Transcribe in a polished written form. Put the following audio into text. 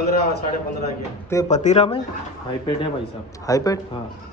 15, 15.5 के। तो ये पतीरा में? हाईपेड है भाई साहब। हाईपेड? हाँ।